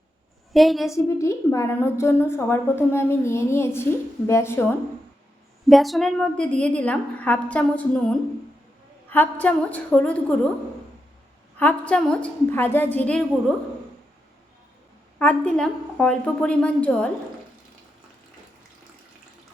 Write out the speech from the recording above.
এই রেসিপিটি বানানোর জন্য সবার প্রথমে আমি নিয়ে নিয়েছি বেসন। বেসনের মধ্যে দিয়ে দিলাম হাফ চামচ নুন, হাফ চামচ হলুদ গুঁড়ো, হাফ চামচ ভাজা জিরের গুঁড়ো, আর দিলাম অল্প পরিমাণ জল।